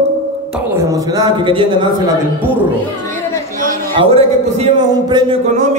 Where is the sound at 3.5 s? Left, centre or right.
Right.